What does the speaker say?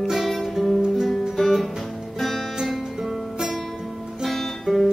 (no speech)